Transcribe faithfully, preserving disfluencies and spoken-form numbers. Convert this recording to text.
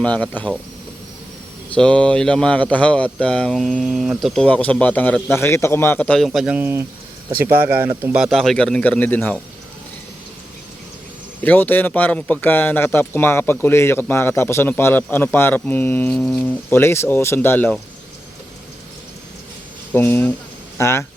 Mga kataho. So, ilang mga kataho at um, natutuwa ko sa batang arat. Nakikita ko mga kataho yung kanyang kasipagan at yung bata ko ay garning-garni din ho. Ikaw tayo, ano pangarap mo pagka nakatap, kung makakapagkolehiyo at makakatapos, anong pangarap, anong pangarap mong pulis o sundalo? Kung, ah?